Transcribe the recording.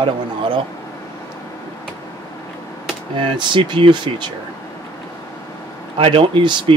Auto and auto. And CPU feature. I don't use speed.